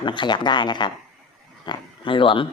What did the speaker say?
มันขยับได้นะครับ มันหลวม